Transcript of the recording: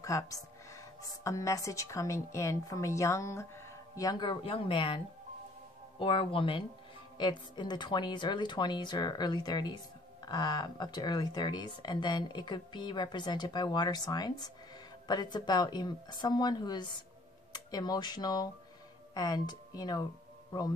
Cups, a message coming in from a young man or a woman. It's in the 20s, early 20s or early 30s, up to early 30s. And then it could be represented by water signs, but it's about someone who is emotional and, you know, romantic.